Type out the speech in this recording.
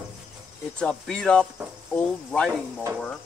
It's a beat up old riding mower.